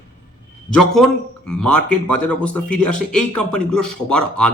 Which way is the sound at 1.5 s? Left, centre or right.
Centre.